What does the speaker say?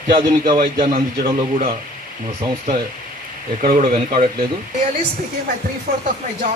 అత్యాధునిక వైద్యాన్ని అందించడంలో కూడా మన సంస్థ ఎక్కడ కూడా వెనకాడట్లేదు. Really speaking, my three-fourth of my job.